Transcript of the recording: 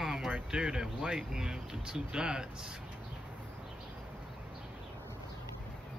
Right there, that white one with the two dots.